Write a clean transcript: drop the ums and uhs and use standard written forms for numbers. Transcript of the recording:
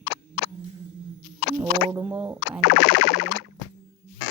ഓടുമ്പോൾ.